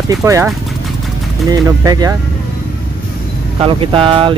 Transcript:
Tipe ya. Ini Indopack ya. Kalau kita